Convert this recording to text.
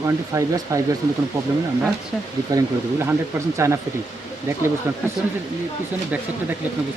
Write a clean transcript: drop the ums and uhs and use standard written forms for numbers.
Warranty 5 years, 5 years মধ্যে কোনো problem নেই, আমরা রিপেয়ারিং করে দেবো। এগুলো 100% চায়না ফিটিং, দেখলে বুঝতে পারবেন। পিছনে ব্যাক সাইডটা দেখলে আপনি বুঝতে।